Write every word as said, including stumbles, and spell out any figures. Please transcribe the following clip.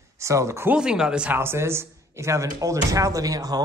So the cool thing about this house is if you have an older child living at home,